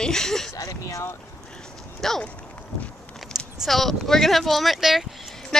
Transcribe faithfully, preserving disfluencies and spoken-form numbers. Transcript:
Just edit me out. No. So we're gonna have Walmart there.